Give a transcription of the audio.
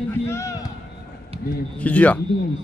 희주야.